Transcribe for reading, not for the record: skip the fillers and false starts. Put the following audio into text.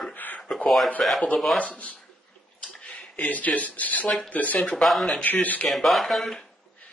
required for Apple devices, is just select the central button and choose Scan Barcode.